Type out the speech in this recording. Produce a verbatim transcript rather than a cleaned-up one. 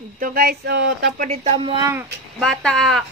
Ito guys, oh, tapos dito mo ang bata.